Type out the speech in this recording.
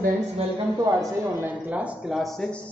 Friends, welcome to RCI online class, class 6।